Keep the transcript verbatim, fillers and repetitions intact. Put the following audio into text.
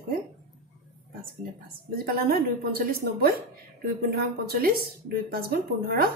পাঁচ গুণে পাঁচ। বুজি পালা নহয়? দুই পঞ্চল্লিছ নব্বৈ, দুই পোন্ধৰ পঞ্চল্লিছ, দুই পাঁচ গুণ পোন্ধৰ।